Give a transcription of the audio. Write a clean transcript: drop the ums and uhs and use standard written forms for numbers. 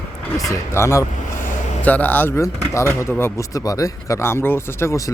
ঠিক আছে? ধানার যারা আসবেন তারা হয়তো বা বুঝতে পারে, কারণ আমরাও চেষ্টা করছিলাম।